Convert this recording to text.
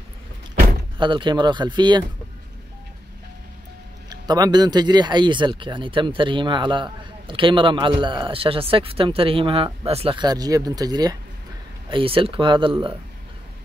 هذا الكاميرا الخلفية طبعا بدون تجريح أي سلك، يعني تم ترهيمها على الكاميرا مع الشاشة السقف، تم ترهيمها بأسلاك خارجية بدون تجريح أي سلك. وهذا.